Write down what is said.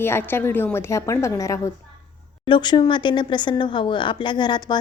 आजच्या व्हिडिओमध्ये आपण बघणार आहोत. लक्ष्मी मातेनं प्रसन्न व्हावं, आपल्या घरात वास.